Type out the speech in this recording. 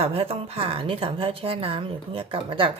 าวแพ้วต้องผ่า นี่สาวแพ้วแช่น้ำอยู่เพิ่งจะกลับมาจาก